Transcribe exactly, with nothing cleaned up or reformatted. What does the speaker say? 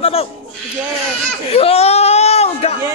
Yes. Oh, God.